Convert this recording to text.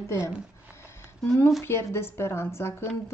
Vedem. Nu pierde speranța. Când